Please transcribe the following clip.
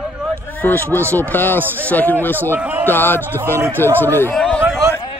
First whistle pass, second whistle dodge, defender takes a knee.